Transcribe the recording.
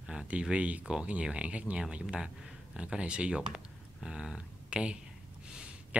TV của cái nhiều hãng khác nhau mà chúng ta có thể sử dụng. Cái.